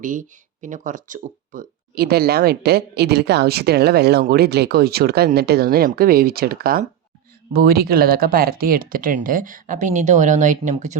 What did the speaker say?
പിന്നെ കുറച്ച് ഉപ്പ്, ഇതെല്ലാം ഇട്ട് ഇതിലേക്ക് ആവശ്യത്തിനുള്ള വെള്ളവും കൂടി ഇതിലേക്ക് ഒഴിച്ചു കൊടുക്കാം. എന്നിട്ട് ഇതൊന്ന് നമുക്ക് വേവിച്ചെടുക്കാം. ഭൂരിക്കുള്ളതൊക്കെ പരത്തി എടുത്തിട്ടുണ്ട്. അപ്പോൾ ഇനി ഇത് ഓരോന്നായിട്ട് നമുക്ക്.